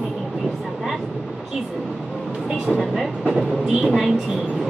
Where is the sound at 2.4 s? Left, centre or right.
Centre.